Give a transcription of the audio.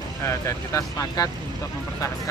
Dan kita sepakat untuk mempertahankan.